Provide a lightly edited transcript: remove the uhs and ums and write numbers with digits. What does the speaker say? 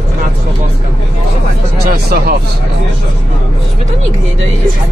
Matko Boska. Częstochowska. Przecież my to nigdy nie dojedziemy.